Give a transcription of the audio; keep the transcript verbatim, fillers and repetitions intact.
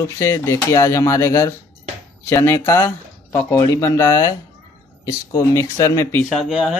रूप से देखिए आज हमारे घर चने का पकौड़ी बन रहा है। इसको मिक्सर में पीसा गया है।